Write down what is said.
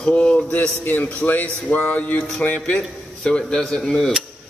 Hold this in place while you clamp it so it doesn't move.